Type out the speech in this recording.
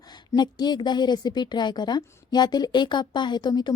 नक्की एकदा ही recipe try करा. यातील एक आप्पा आहे तो मी.